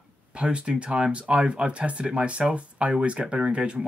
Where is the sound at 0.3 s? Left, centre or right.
Right.